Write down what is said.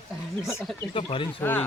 એ તો ભરીને છોડી.